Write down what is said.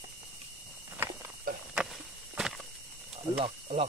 Lak lak.